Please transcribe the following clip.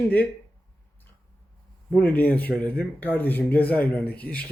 Şimdi bunu niye söyledim? Kardeşim cezaevlerindeki